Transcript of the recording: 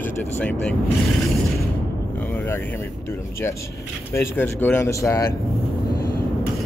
Just did the same thing. I don't know if y'all can hear me through them jets. Basically, I just go down the side.